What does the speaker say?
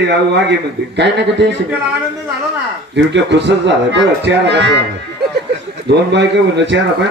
वाघ आहे म्हणते. काय नका टेन्शन. त्याला आनंद झाला ना. ड्युट्या खुशच झालाय बघा, चेहरा कसा झालाय. दोन बायका म्हणलं चेहरा पाय.